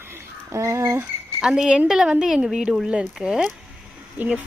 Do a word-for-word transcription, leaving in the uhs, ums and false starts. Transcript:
அந்த எண்டில் வந்து எங்கள் வீடு உள்ளே இருக்குது. இங்கே.